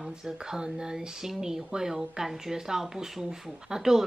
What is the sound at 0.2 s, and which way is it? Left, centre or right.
Speech, centre.